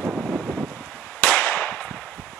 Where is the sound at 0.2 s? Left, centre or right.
Centre.